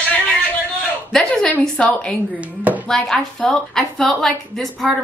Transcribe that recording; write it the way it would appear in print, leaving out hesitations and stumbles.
That just made me so angry. Like I felt like this part of